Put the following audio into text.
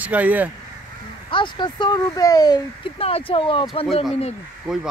का ये। आज का 100 रुपए, कितना अच्छा हुआ, 15 मिनट। कोई बात।